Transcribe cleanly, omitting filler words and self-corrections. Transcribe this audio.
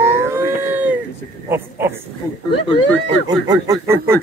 Off, off.